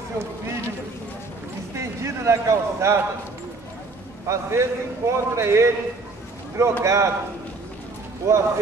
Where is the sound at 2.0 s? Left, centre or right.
Right.